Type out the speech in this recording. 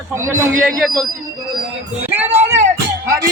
সঙ্গে সঙ্গে এগিয়ে চলছি।